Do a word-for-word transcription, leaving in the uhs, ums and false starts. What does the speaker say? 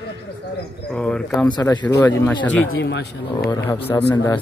और काम साडा शुरू है जी माशाअल्लाह। जी जी माशाअल्लाह। और हाफिज़ साहब ने।